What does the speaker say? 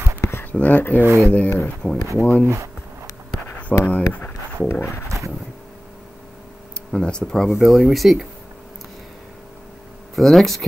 So that area there is 0.1549. And that's the probability we seek. For the next